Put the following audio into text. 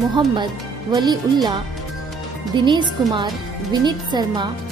Mohammad Waliullah, Dinesh Kumar, Vineet Sharma,